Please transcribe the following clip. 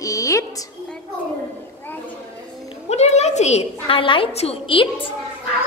Eat? What do you like to eat? I like to eat.